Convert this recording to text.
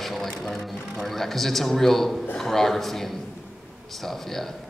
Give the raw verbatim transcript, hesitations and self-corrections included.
Like learning, learning that, because it's a real choreography and stuff, yeah.